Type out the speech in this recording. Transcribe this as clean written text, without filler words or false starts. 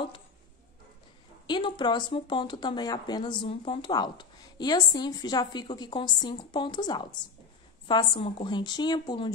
E no próximo ponto também apenas um ponto alto. E assim, já fico aqui com 5 pontos altos. Faço uma correntinha, pulo um.